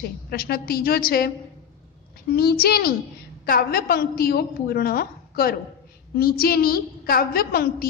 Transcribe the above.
પ્રશ્ન ત્રીજો છે, નીચેની કાવ્ય પંક્તિઓ પૂર્ણ કરો. નીચેની કાવ્ય પંક્તિ.